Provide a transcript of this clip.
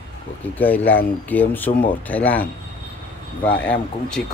Của cái cây lan kiếm số 1 Thái Lan. Và em cũng chỉ.